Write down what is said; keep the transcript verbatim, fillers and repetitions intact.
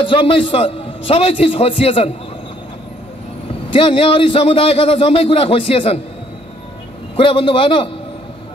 जम्मै सबै चिज खोसिएछन्। त्यहाँ नेवारी समुदायका त जम्मै कुरा खोसिएछन्। कुरा भन्नु भएन।